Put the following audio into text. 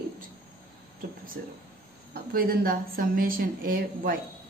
8000. അപ്പോൾ ഇതെന്താ? Summation A Y.